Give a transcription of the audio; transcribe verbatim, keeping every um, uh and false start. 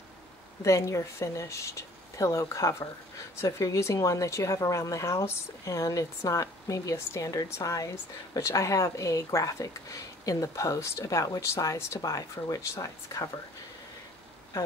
than your finished pillow cover. So if you're using one that you have around the house and it's not maybe a standard size, which I have a graphic in the post about which size to buy for which size cover.